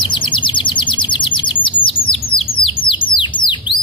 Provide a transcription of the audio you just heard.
(no speech)